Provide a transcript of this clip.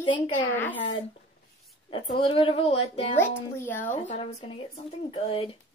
Think I already had. That's a little bit of a letdown. Litleo. I thought I was going to get something good.